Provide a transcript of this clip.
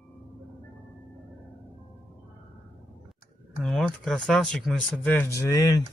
Ну вот, красавчик Mercedes GL.